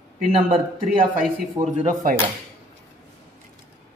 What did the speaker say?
Pin number 3 of IC 4051.